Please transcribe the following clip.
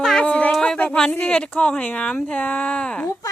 ย ป้าพันธุ์คือเฮ็ดคอกให้งามแท้ หมูป่